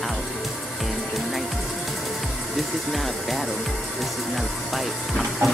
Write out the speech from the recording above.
Out in the night. This is not a battle. This is not a fight.